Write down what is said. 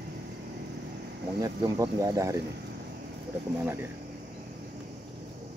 Monyet gembrot nggak ada hari ini. Udah kemana dia?